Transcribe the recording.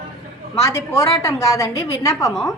మాది పోరాటం కాదండి, విన్నపము.